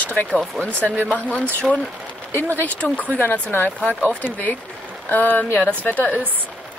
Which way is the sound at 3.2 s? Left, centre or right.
Left.